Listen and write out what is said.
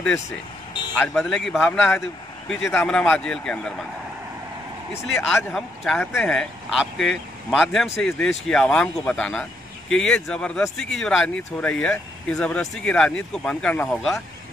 प्रदेश से आज बदले की भावना है तो पी चिदम्बरम आज जेल के अंदर बंद है। इसलिए आज हम चाहते हैं आपके माध्यम से इस देश की आवाम को बताना कि ये ज़बरदस्ती की जो राजनीति हो रही है, इस ज़बरदस्ती की राजनीति को बंद करना होगा।